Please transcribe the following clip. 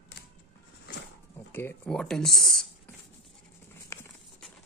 Okay, what else?